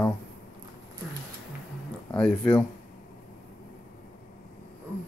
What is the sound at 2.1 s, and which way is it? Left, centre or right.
Speech, centre.